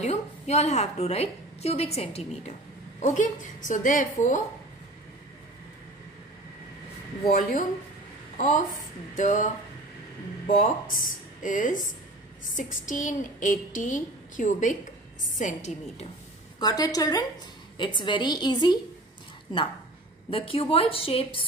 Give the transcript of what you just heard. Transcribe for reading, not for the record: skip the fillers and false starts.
You all have to write cubic centimeter. Okay, so therefore volume of the box is 1680 cubic centimeter. Got it, children? It's very easy. Now, the cuboid shape.